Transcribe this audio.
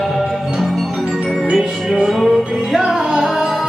विष्णुरूपिया.